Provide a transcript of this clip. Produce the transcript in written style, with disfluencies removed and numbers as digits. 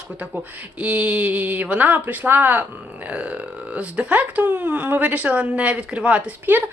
Таку. І вона прийшла з дефектом, ми вирішили не відкривати спір.